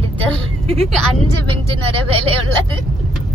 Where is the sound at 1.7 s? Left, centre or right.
Right.